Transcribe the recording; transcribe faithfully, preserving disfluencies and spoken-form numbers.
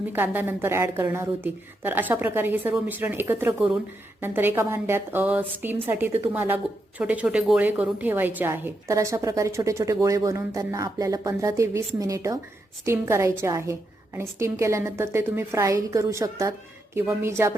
मी कांदा नंतर ॲड करणार होती. तर अशा प्रकारे हे सर्व मिश्रण एकत्र करून नंतर एका भांड्यात स्टीमसाठी ते तुम्हाला छोटे छोटे गोळे करून ठेवायचे आहे. तर अशा प्रकारे छोटे छोटे गोळे बनवून त्यांना आपल्याला पंधरा ते वीस मिनिटं स्टीम करायचे आहे. आणि स्टीम केल्यानंतर ते तुम्ही फ्रायही करू शकतात किंवा मी ज्या.